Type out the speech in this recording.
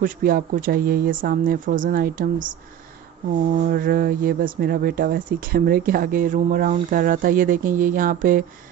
कुछ भी आपको चाहिए। ये सामने फ्रोज़न आइटम्स और ये बस मेरा बेटा वैसे ही कैमरे के आगे रूम अराउंड कर रहा था। ये देखें, ये यहाँ पे।